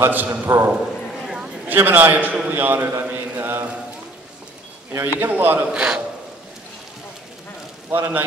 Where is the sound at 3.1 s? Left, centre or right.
Right.